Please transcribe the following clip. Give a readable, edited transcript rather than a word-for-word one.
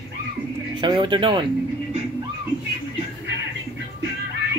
Show me what they're doing.